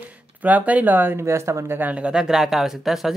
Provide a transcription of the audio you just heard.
प्रभावकारी लगानी व्यवस्थापनका कारणले गर्दा ग्राहकका आवश्यकता सजिलै।